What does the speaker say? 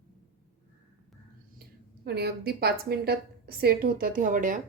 आणि अगदी 5 मिनिटात सेट होतात ह्या वड्या.